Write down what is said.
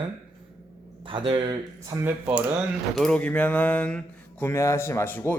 다들 삼매벌은 되도록이면은 구매하지 마시고.